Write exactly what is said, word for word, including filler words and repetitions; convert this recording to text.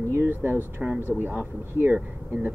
Use those terms that we often hear in the